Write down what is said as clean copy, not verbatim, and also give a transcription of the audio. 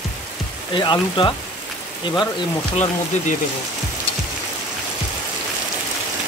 এই আলুটা এবার এই মশলার মধ্যে দিয়ে দেব।